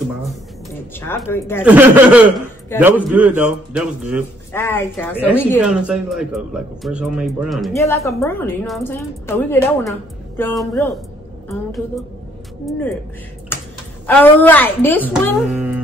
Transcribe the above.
That chocolate got that was good though. That was good. All right, y'all. So we get kind of taste like a fresh homemade brownie. Yeah, like a brownie. You know what I'm saying? So we get that one a thumbs up. On to the next. All right, this one.